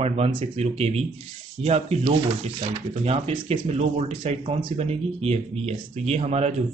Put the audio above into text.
160 kV, ये आपकी low voltage side पे। तो यहाँ पे इस केस में low voltage side कौन सी बनेगी, ये VS। तो ये हमारा जो